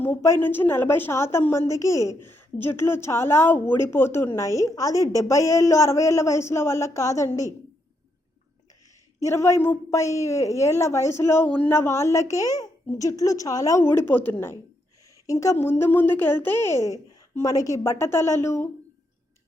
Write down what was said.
30 నుంచి 40% మందికి జుట్లు చాలా ఊడిపోతున్నాయి. అది 70 ఏళ్ళు 60 ఏళ్ళ వయసులో వాళ్ళకి కాదండి, 20-30 ఏళ్ళ వయసులో ఉన్న వాళ్ళకే జుట్లు చాలా ఊడిపోతున్నాయి. ఇంకా ముందు ముందుకు వెళ్తే మనకి బట్టతలలు.